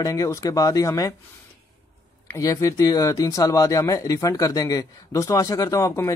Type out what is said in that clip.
पड़ेंगे, उसके बाद ही हमें ये फिर 3 साल बाद हमें रिफंड कर देंगे। दोस्तों आशा करता हूँ आपको मेरी।